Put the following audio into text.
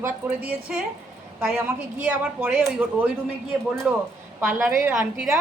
করে দিয়েছে। তাই আমাকে গিয়ে আবার পরে ওই রুমে গিয়ে বললো পার্লারের আন্টিরা।